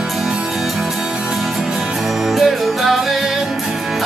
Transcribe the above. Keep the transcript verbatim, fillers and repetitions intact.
Little darling.